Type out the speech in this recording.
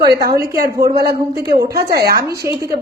করে, তাহলে কি আর ভোরবেলা ঘুম থেকে ওঠা যায়? আমি সেই থেকে।